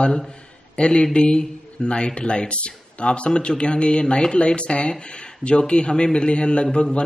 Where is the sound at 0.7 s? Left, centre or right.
Left.